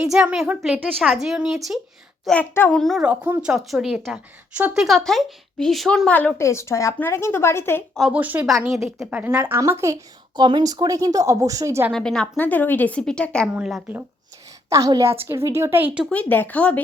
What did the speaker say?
এই যে আমি এখন প্লেটে সাজিয়েও নিয়েছি। তো একটা অন্য রকম চচ্চড়ি এটা, সত্যি কথাই ভীষণ ভালো টেস্ট হয়। আপনারা কিন্তু বাড়িতে অবশ্যই বানিয়ে দেখতে পারেন, আর আমাকে কমেন্টস করে কিন্তু অবশ্যই জানাবেন আপনাদের ওই রেসিপিটা কেমন লাগলো। তাহলে আজকের ভিডিওটা এইটুকুই, দেখা হবে।